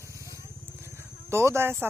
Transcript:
Toda essa